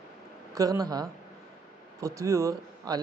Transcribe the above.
कर्ण हा पृथ्वीवर आल्या.